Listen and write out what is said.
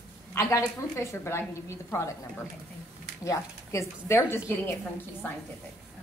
I got it from Fisher, but I can give you the product number. Okay, thank you. Yeah, because they're just getting it from Key Scientific.